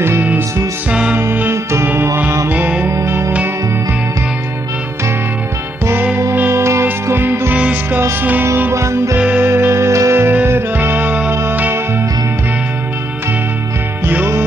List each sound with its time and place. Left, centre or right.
0.8 s music: centre
1.5 s music: right
3.1 s music: right
6.5 s music: right
8.7 s music: right
9.4 s music: right
10.3 s music: right
14.0 s music: right